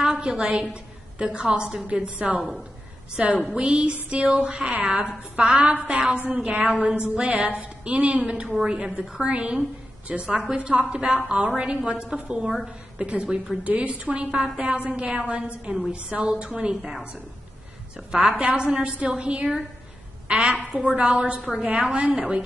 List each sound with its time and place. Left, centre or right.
0.0 s a sound: right
1.1 s a woman's voice: centre
2.0 s a woman's voice: right
18.1 s a woman's voice: right